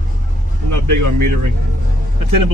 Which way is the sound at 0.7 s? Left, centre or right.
Right.